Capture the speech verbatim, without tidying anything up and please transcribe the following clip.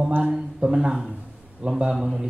Pengumuman pemenang lomba menulis.